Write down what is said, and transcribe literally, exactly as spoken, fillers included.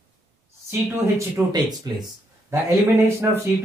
C two H two takes place. The elimination of C two.